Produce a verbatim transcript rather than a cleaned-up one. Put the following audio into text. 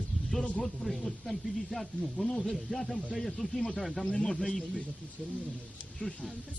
сорок років пройшло, там п'ятдесят, воно вже вся там стає зовсім отравлена, там не можна її пити. Що ще?